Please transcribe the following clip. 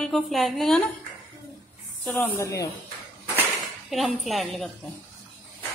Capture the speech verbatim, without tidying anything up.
को फ्लैग लगाना, चलो अंदर ले आओ, फिर हम फ्लैग लगाते हैं।